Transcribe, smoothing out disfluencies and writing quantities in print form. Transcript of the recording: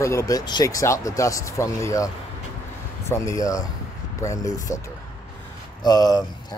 A little bit, shakes out the dust from the brand new filter.